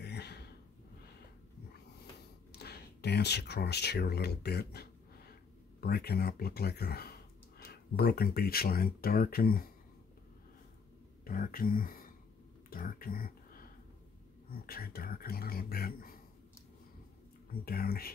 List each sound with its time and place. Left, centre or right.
0.0 s a sound: left
2.5 s speech: left
11.2 s speech: left
17.5 s speech: left